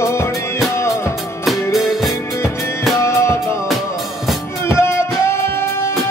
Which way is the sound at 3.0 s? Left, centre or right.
Left.